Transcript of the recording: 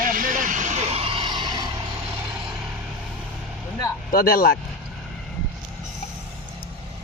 তো 1.5 লাখ।